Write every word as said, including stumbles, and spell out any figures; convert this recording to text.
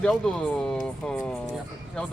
ಯಾವುದು ಯಾವುದು?